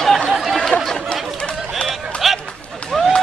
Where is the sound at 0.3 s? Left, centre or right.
Centre.